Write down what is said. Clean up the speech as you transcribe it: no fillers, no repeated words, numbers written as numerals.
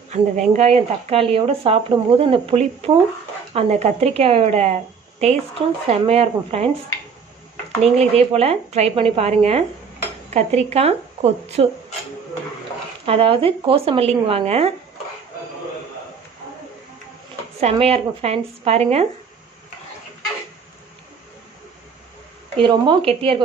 அந்த வெங்காயம் தக்காளியோடு சாப்பிடும்போது அந்த புளிப்பும் அந்த கத்திரிக்காயோட டேஸ்ட்டும் செம்மையாக இருக்கும் ஃப்ரெண்ட்ஸ். நீங்களும் இதே போல் ட்ரை பண்ணி பாருங்கள். கத்திரிக்காய் கொச்சு, அதாவது கோசமல்லிங்குவாங்க, செம்மையாக இருக்கும் ஃப்ரெண்ட்ஸ். பாருங்கள், இது ரொம்பவும் கெட்டியாக இருக்கும்.